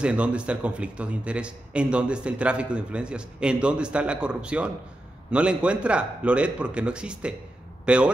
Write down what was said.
¿En dónde está el conflicto de interés? ¿En dónde está el tráfico de influencias? ¿En dónde está la corrupción? No la encuentra Loret porque no existe. Peor.